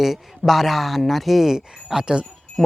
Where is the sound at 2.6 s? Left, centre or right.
Centre.